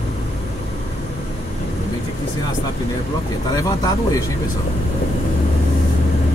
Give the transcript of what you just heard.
Também que aqui se arrastar pneu bloqueia. Tá levantado o eixo, hein, pessoal?